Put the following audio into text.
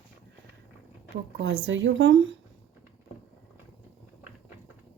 Показую вам.